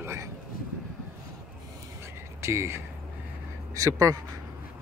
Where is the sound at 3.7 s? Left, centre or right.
Right.